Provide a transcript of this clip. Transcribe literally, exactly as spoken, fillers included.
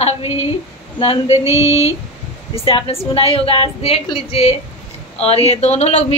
अभी नंदिनी, जिसे आपने सुना ही होगा, आज देख लीजिए। और ये दोनों लोग।